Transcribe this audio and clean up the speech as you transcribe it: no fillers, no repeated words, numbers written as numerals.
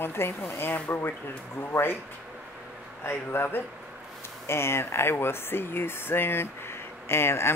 One thing from Ambr, which is great. I love it. And I will see you soon. And I'm